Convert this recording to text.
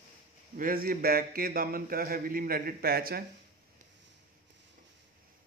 Wears ये back के दामन का heavily embroidered patch है।